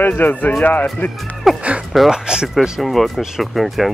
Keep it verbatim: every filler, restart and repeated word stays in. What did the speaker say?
اجازه یا علی. ببخشید داشتیم باهاتون شوخی می‌کنیم.